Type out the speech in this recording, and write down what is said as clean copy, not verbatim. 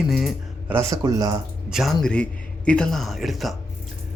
ரசகுல்லா, ஜாங்கிரி இதெல்லாம் எடுத்தா.